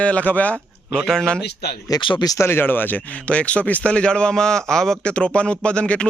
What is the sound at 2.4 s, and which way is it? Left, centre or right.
Speech, left.